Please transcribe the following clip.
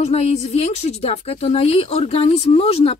Można jej zwiększyć dawkę, to na jej organizm można.